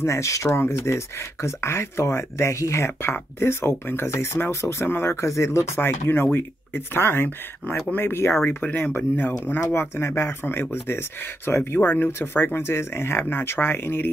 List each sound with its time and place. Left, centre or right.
0.0 s speech: left
0.6 s speech: left
5.8 s speech: left
8.6 s speech: left
10.0 s speech: left
10.4 s speech: left